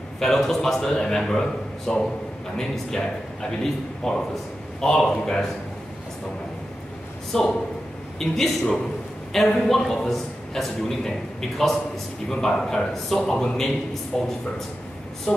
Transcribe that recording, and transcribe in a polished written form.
Fellow Toastmaster and member, so my name is Jack. I believe all of us, all of you guys has known my name. So, in this room, every one of us has a unique name because it's given by our parents. So our name is all different. So